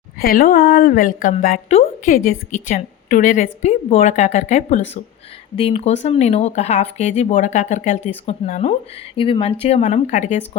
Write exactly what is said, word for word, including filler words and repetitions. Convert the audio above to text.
Hello all, welcome back to K J's Kitchen. Today recipe బోడ కాకరకాయ పులుసు. దీనికోసం నేను ఒక హాఫ్ కేజీ బోడ కాకరకాయలు తీసుకుంటున్నాను. ఇవి మంచిగా మనం కడిగేసుకొని.